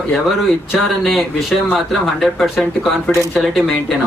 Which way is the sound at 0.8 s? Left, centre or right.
Centre.